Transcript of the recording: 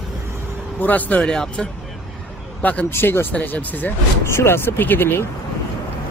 Burası da öyle yaptı. Bakın, bir şey göstereceğim size. Şurası Piccadilly.